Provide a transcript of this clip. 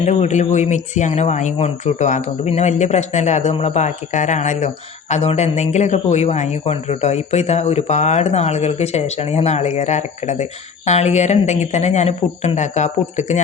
എന്റെ വീട്ടിൽ പോയി മിക്സി അങ്ങനെ വാങ്ങിക്കൊണ്ടിരും കേട്ടോ. അതുകൊണ്ട് പിന്നെ വലിയ പ്രശ്നമില്ല, അത് നമ്മളെ ബാക്കിക്കാരാണല്ലോ. അതുകൊണ്ട് എന്തെങ്കിലുമൊക്കെ പോയി വാങ്ങിക്കൊണ്ടിരും കേട്ടോ. ഇപ്പോൾ ഇതാ ഒരുപാട് നാളുകൾക്ക് ശേഷമാണ് ഞാൻ നാളികേരം അരക്കണത്. നാളികേരം ഉണ്ടെങ്കിൽ തന്നെ ഞാൻ പുട്ടുണ്ടാക്കുക. ആ പുട്ടിക്ക്.